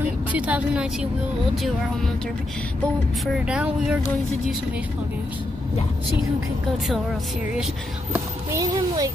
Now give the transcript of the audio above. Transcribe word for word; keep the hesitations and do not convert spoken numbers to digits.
twenty nineteen, we will do our home run derby. But for now, we are going to do some baseball games. Yeah. See who can go to the World Series. Me and him, like.